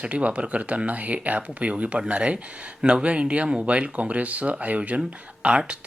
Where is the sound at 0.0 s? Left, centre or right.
Right.